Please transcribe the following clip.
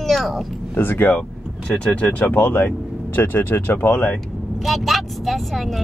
No. Does it go ch ch ch Chipotle, ch ch ch Chipotle? Yeah, that's the song.